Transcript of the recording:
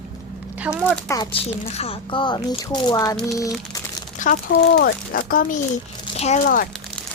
ทั้งหมด 8 ชิ้นค่ะ ก็มีถั่ว มี ข้าวโพด แล้วก็มีแครอท